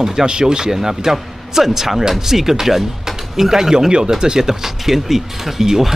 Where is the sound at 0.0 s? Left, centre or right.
Centre.